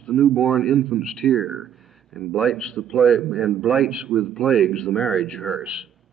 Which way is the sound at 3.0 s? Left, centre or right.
Centre.